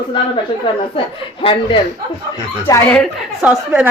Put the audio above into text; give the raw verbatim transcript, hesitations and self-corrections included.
Fashion আছে, handle, চায়ের saucepan.